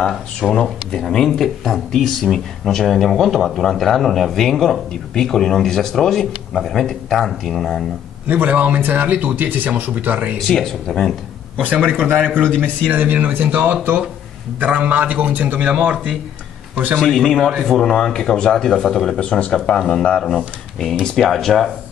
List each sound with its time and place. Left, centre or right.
0.0 s speech: centre
8.3 s speech: right
10.4 s speech: centre
11.6 s speech: right
15.7 s speech: right
17.0 s speech: centre
17.4 s speech: centre
17.6 s speech: centre
19.1 s speech: left
21.3 s speech: centre